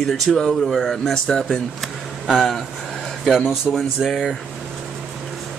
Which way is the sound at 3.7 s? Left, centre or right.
Left.